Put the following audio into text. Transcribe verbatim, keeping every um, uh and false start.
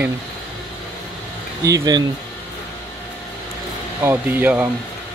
And even all the um,